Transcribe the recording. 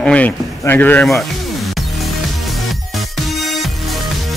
Lean. Thank you very much.